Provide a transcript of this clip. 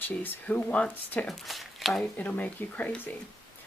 Geez, who wants to, right? It'll make you crazy.